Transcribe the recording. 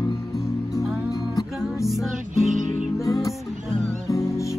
Agar sa.